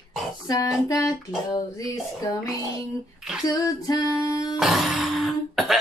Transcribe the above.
Santa Claus is coming to town.